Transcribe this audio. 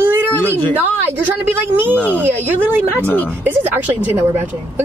Literally not. You're trying to be like me. Nah. You're literally matching me. This is actually insane that we're matching. Look